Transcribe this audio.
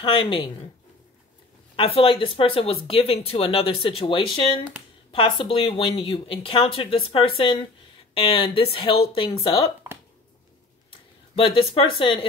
Timing. I feel like this person was giving to another situation, possibly when you encountered this person and this held things up. But this person